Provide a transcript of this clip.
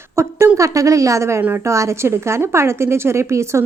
ഒട്ടും കട്ടകളില്ലാതെ വേണം കേട്ടോ അരച്ചെടുക്കാൻ. പഴത്തിന്റെ ചെറിയ പീസൊന്നും.